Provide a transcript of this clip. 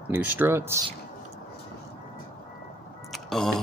New struts.